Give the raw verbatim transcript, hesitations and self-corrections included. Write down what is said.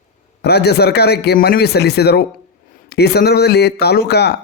ರಾಜ್ಯ ಸರ್ಕಾರಕ್ಕೆ ಮನವಿ ಸಲ್ಲಿಸಿದರು. ಈ ಸಂದರ್ಭದಲ್ಲಿ ತಾಲೂಕಾ.